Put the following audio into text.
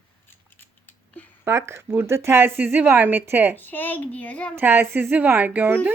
Bak burada telsizi var Mete. Şeye gidiyoruz ama. Telsizi var, gördün.